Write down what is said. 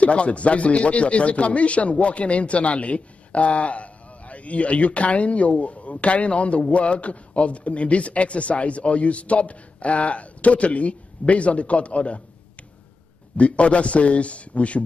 That's exactly what you are trying Is the commission working internally? Are you carrying on the work in this exercise, or you stopped totally based on the court order? The order says we should